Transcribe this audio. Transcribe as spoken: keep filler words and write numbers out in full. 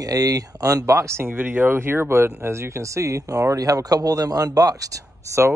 A unboxing video here, but as you can see, I already have a couple of them unboxed. So.